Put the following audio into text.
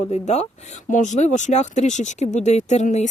Да? Можливо, шлях трішечки буде і тернистий.